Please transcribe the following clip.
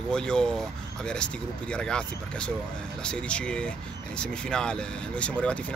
Voglio avere questi gruppi di ragazzi perché la 16 è in semifinale, noi siamo arrivati fino